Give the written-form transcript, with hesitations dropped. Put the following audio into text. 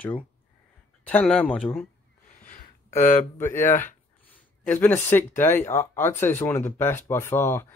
Module. 10 learn module. But yeah, it's been a sick day. I'd say it's one of the best by far.